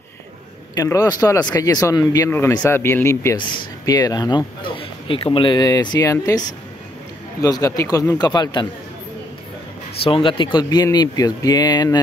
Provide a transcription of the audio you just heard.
En Rodas todas las calles son bien organizadas, bien limpias, piedra, ¿no? Y como les decía antes, los gaticos nunca faltan. Son gaticos bien limpios, bien.